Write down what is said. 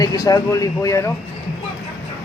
Gisagol ni kuya, no?